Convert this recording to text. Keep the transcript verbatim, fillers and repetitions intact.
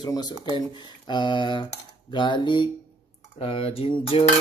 Suruh masukkan uh, garlic, uh, ginger.